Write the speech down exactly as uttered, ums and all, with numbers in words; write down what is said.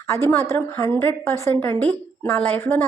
అది మాత్రం hundred percent అండి. నా లైఫ్లో.